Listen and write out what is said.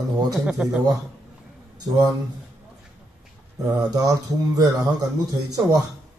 Kan haw thleng thei lo a, chuan dar 3 velah khan kan mu thei chauh a.